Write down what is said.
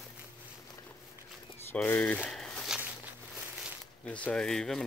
So there's a